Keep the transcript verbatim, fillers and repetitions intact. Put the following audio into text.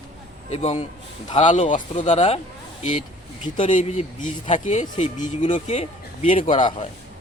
এবং ধারালো অস্ত্র দ্বারা এর ভিতরে যে বীজ থাকে সেই বীজগুলোকে বের করা হয়।